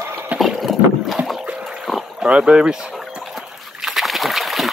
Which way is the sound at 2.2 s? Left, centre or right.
Centre.